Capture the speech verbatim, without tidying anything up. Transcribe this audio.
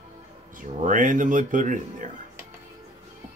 Just randomly put it in there.